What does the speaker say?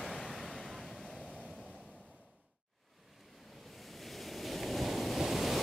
(no speech)